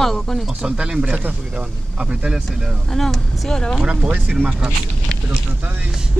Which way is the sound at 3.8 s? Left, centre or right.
Centre.